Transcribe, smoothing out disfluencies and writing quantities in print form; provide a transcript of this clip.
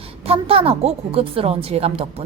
탄탄하고 고급스러운 질감 덕분에.